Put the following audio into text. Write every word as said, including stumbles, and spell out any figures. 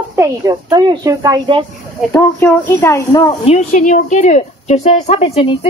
っているという集会です。東京医大の入試における女性差別について。